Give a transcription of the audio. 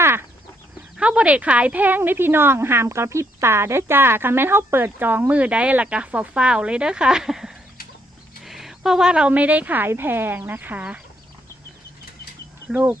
เฮาบ่ได้ขายแพงเด้พี่น้องห้ามกระพริบตาเด้อจ้าคันแม่นเฮาเปิดจองมือได้ละก็ฟ้าวๆเลยเด้อค่ะ เพราะว่าเราไม่ได้ขายแพงนะคะ ลูก